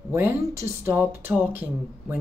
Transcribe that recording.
When to stop talking when